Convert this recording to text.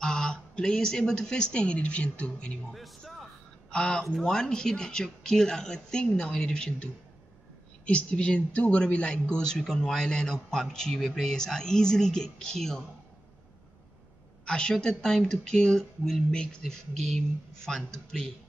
Are players able to face tank in the Division 2 anymore? Are one hit headshot kill are a thing now in the Division 2? Is Division 2 gonna be like Ghost Recon Wildlands or PUBG where players are easily get killed? A shorter time to kill will make the game fun to play.